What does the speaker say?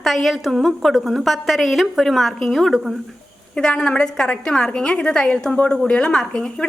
തയ്യൽ തുമ്പും കൊടുക്കുന്നു. 10.5യിലും ഒരു മാർക്കിങ് കൊടുക്കുന്നു. ഇതാണ് നമ്മുടെ കറക്റ്റ് മാർക്കിങ്. ഇത് തയ്യൽ തുമ്പോട് കൂടിയുള്ള മാർക്കിങ്. ഇവിടെ.